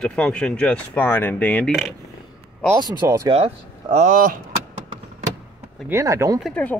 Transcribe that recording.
To function just fine and dandy. Awesome sauce, guys. Again, I don't think there's a